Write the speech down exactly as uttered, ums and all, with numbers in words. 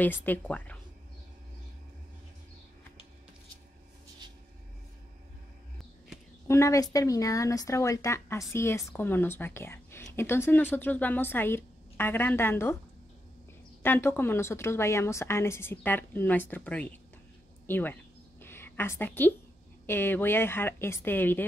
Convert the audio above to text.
Este cuadro. Una vez terminada nuestra vuelta, así es como nos va a quedar. Entonces nosotros vamos a ir agrandando tanto como nosotros vayamos a necesitar nuestro proyecto. Y bueno, hasta aquí eh, voy a dejar este video.